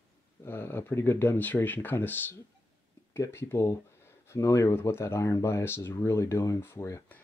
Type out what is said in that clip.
A pretty good demonstration, kind of get people familiar with what that iron bias is really doing for you.